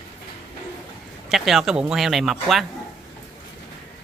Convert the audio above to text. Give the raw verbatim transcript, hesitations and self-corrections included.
Chắc do cái bụng con heo này mập quá.